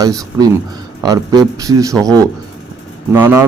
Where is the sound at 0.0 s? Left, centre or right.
Centre.